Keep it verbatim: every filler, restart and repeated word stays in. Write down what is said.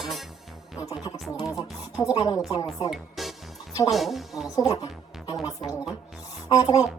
아, 좀 안타깝습니다. 그래서 편집하는 입장으로서 상당히 예, 힘들었다라는 말씀을 드립니다. 아, 정말.